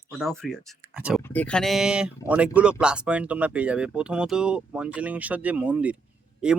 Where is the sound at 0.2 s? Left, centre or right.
Centre.